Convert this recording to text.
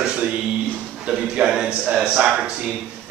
For the WPI men's soccer team.